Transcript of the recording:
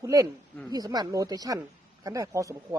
ผู้เล่นที่สามารถ rotation กันได้พอสมควร